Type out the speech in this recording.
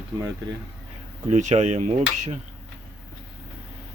Метрі. Включаємо общу.